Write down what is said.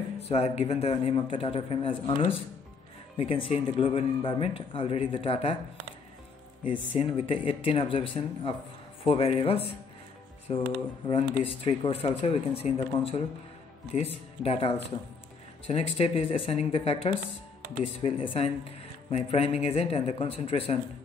So I have given the name of the data frame as Anuj. We can see in the global environment already the data is seen with the 18 observation of 4 variables. So run these three codes also, we can see in the console this data also. So next step is assigning the factors. This will assign my priming agent and the concentration.